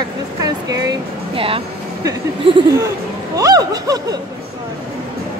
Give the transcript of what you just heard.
It's kind of scary. Yeah. Whoa!